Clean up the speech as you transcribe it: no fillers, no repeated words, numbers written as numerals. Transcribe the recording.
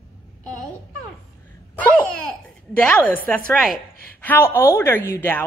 A-S. Cool. Dallas, that's right. How old are you, Dallas?